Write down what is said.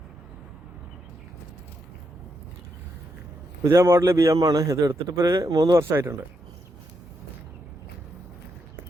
പുതിയ model BM ആണ്. ഇത് എടുത്തിട്ടിപ്പോൾ ഒരു 3 വർഷമായിട്ടുണ്ട്.